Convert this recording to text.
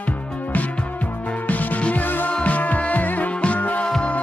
New life for all.